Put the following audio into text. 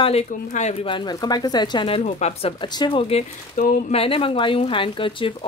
वालेकुम, hi everyone, welcome back to Syed channel. Hope आप सब अच्छे होंगे। तो मैंने मंगवाई हूँ हैंडकरचीफ।